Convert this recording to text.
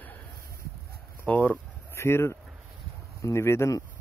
और फिर निवेदन।